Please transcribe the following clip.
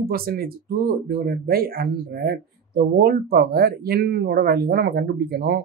2% 2 divided by 100 the whole power என்னோட value தான் நம்ம கண்டுபிடிக்கணும்.